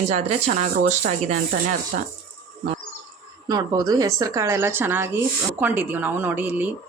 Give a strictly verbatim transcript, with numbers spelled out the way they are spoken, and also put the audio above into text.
ಆದರೆ ಚೆನ್ನಾಗಿ ರೋಸ್ಟ್ ಆಗಿದೆ ಅಂತಲೇ ಅರ್ಥ. ನೋಡ್ಬೋದು, ಹೆಸರು ಕಾಳೆಲ್ಲ ಚೆನ್ನಾಗಿ ಹುರ್ಕೊಂಡಿದ್ದೀವಿ ನಾವು. ನೋಡಿ ಇಲ್ಲಿ.